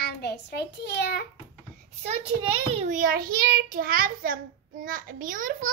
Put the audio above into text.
And it's right here. So today we are here to have some beautiful.